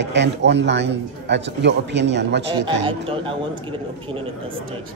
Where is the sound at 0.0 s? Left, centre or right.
Right.